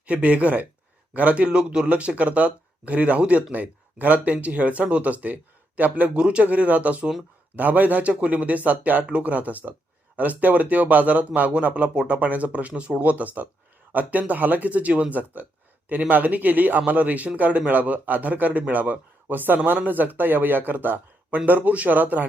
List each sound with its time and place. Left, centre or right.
0.0 s speech: right
6.1 s speech: right